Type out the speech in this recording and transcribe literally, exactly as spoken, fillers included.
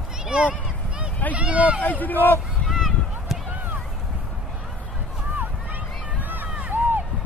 Erop. Eentje erop, eentje erop.